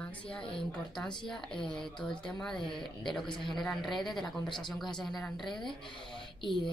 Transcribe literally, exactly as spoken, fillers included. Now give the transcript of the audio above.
E importancia eh, todo el tema de, de lo que se genera en redes, de la conversación que se genera en redes y de.